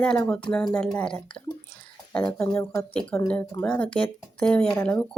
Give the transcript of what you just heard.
இதால் கொத்தினா நல்லா இருக்கும். அதை கொஞ்சம் கொத்தி கொண்டு இருக்கும்போது அதுக்கு தேவையான அளவு.